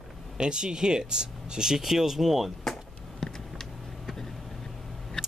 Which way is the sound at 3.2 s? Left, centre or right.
Centre.